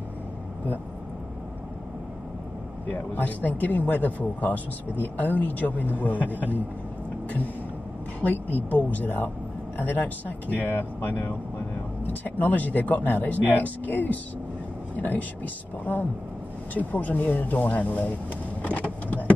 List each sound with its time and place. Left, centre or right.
2.9 s speech: left
8.2 s speech: left
18.6 s vehicle: left